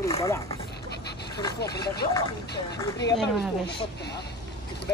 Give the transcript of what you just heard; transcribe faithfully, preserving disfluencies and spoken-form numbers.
Balans. Så du får på det bästa. Ju bredare du står med fötterna, desto.